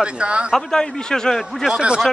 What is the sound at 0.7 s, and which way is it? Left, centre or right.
Speech, centre.